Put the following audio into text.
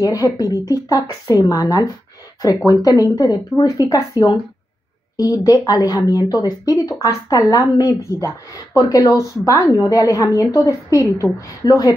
Eres espiritista semanal, frecuentemente de purificación y de alejamiento de espíritu hasta la medida, porque los baños de alejamiento de espíritu, los